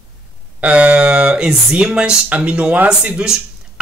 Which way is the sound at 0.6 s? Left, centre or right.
Right.